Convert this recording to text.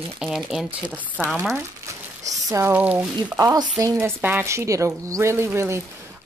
and into the summer. So you've all seen this bag. She did a really, really